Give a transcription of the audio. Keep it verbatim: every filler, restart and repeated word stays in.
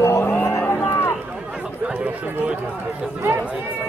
Aber doch schön geholt hier.